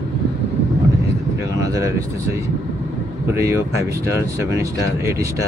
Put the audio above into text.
अनि यतातिरको नजाराहरू यस्तो छ है। पुरै यो 5 star, 7 star, 8 star.